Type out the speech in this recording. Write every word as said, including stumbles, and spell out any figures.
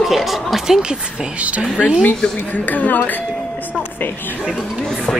It. I think it's fish, don't you? Red meat that we can cook. No, it's not fish.